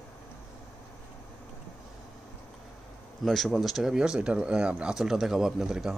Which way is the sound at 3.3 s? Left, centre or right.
Centre.